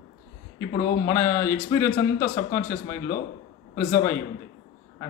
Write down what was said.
ఇప్పుడు మన ఎక్స్పీరియన్స్ అంతా సబ్ కాన్షియస్ మైండ్లో ప్రిజర్వ్ అయ్యి ఉంది. అండ్.